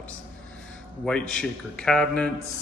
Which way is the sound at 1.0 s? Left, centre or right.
Centre.